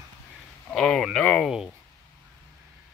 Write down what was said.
Oh no!